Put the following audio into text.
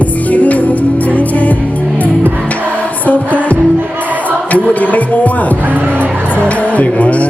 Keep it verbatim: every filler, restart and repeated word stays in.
You สบกัน อุ๊ยวันนี้ไม่มั่ว เก่งมาก